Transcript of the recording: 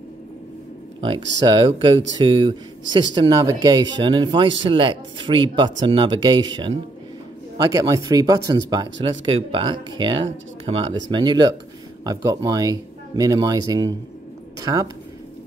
Like so, go to system navigation, and if I select three button navigation, I get my three buttons back. So let's go back here, just come out of this menu. Look, I've got my minimizing tab.